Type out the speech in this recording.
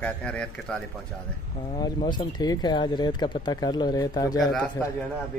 कहते हैं रेत की ट्राली पहुंचा दे। हाँ, आज मौसम ठीक है, आज रेत का पता कर लो, रेत आ जाए तो रास्ता जो है ना अभी।